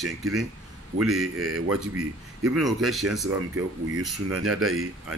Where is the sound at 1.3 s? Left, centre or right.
Right.